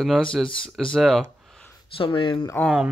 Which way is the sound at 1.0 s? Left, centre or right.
Centre.